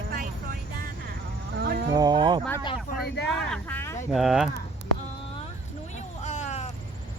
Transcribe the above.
ไปฟลอริดาค่ะ อ๋อ มาจากฟลอริดา เหรอคะ เหรอ อ๋อ หนูอยู่